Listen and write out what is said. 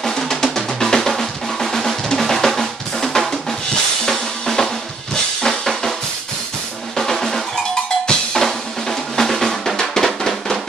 (no speech)